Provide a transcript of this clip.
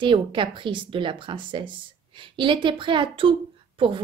aux caprices de la princesse. Il était prêt à tout pour